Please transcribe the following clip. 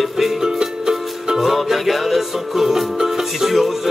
Prends bien garde à son courroux, si tu oses.